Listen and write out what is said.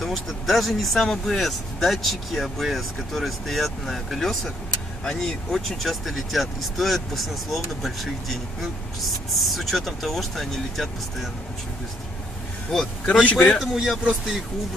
Потому что даже не сам АБС, датчики АБС, которые стоят на колесах, они очень часто летят и стоят баснословно больших денег. Ну, с учетом того, что они летят постоянно очень быстро. Вот. Короче и поэтому я просто их убрал.